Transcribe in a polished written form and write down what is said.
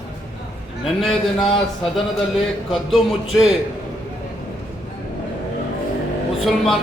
ನಿನ್ನೆ ದಿನ ಸದನದಲ್ಲಿ ಕದ್ದು ಮುಚ್ಚಿ ಮುಸಲ್ಮಾನ.